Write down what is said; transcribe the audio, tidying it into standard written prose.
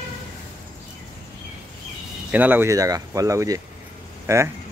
କେନ୍ତା ଲାଗୁଛେ ଜାଗା? ଭଲ୍ ଲାଗୁଛେ? ହେଁ?